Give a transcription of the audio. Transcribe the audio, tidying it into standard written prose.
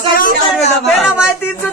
मेरा भाई 300।